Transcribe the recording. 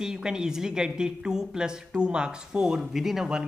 You can easily get the 2 plus 2 marks 4 within a 1